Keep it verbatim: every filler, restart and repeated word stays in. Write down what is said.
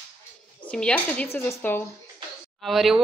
Семья садится за стол. А.